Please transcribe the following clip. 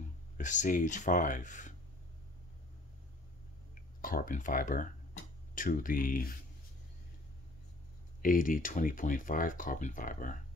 The Sage 5 carbon fiber to the AD 20.5 carbon fiber.